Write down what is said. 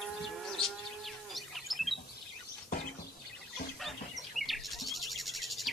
(no speech)